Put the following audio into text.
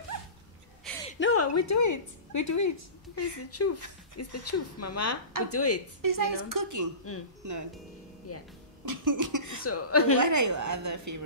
No, we do it. We do it. It's the truth. It's the truth, Mama. We do it. Besides cooking. No. Yeah. So what are your other favorite?